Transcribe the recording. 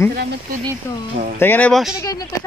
Salamat po dito. Tingnan na, boss. Binigay niyo po.